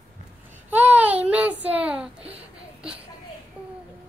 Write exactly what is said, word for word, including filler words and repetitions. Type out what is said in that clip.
Hey mensen!